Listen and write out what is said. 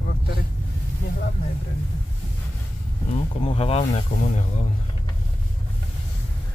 Во-вторых, не главное бренда. Ну, кому главное, кому не главное.